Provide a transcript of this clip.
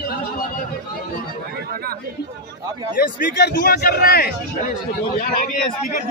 ये स्पीकर धुआं कर रहा है। यार आगे स्पीकर।